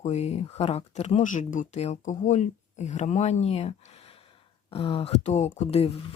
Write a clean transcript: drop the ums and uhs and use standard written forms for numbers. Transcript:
Характер. Можуть бути і алкоголь, ігроманія, хто куди.